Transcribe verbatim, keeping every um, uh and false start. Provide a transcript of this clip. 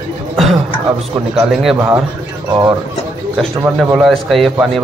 अब इसको निकालेंगे बाहर और कस्टमर ने बोला इसका ये पानी।